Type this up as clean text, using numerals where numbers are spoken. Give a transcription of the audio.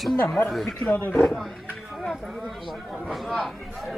Bundan var. 1 kilo da öbüründen.